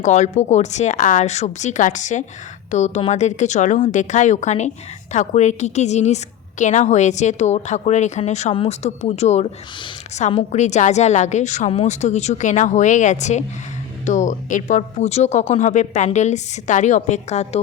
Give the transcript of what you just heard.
গল্প করছে আর সবজি কাটছে। তো তোমাদেরকে চলো দেখাই ওখানে ঠাকুরের কী কী জিনিস কেনা হয়েছে। তো ঠাকুরের এখানে সমস্ত পুজোর সামগ্রী যা যা লাগে সমস্ত কিছু কেনা হয়ে গেছে। তো এরপর পুজো কখন হবে প্যান্ডেল তারই অপেক্ষা। তো।